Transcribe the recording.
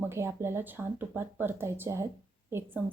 मग हे आपल्याला छान तुपात परतायचे आहेत. एक चमचा.